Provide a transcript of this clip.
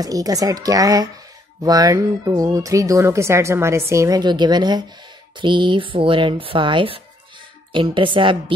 ए का सेट क्या है? 1 2 3, दोनों के सेट्स हमारे सेम है जो गिवन है, 3 4 and 5। Intercept.